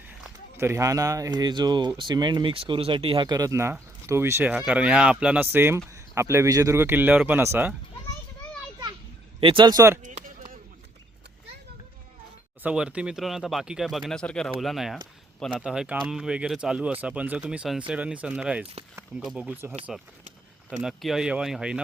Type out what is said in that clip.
तर ह्या ना हे जो सिमेंट मिक्स करूसाठी ह्या करत ना तो विषय हा, कारण ह्या आपला ना सेम आपल्या विजयदुर्ग किल्ल्यावर पण असा. ए चल स्वर. असं वरती मित्रांनो, आता बाकी काय बघण्यासारखं राहिला नाही हा. पण आता हे काम वगैरे चालू असा. पण जर तुम्ही सनसेट आणि सनराईज तुमका बघूचं हसत तर नक्की हय येवा आणि हैना.